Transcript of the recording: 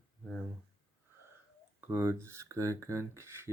Gördüğünüz gereken kişi.